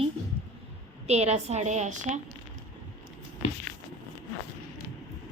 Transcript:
13 साड्या अशा.